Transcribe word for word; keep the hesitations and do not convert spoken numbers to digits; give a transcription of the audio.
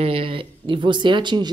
É, e você atingir.